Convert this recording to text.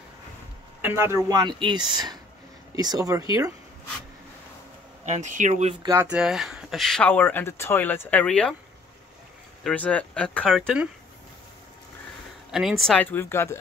Another one is over here. And here we've got a shower and a toilet area. There is a curtain. And inside we've got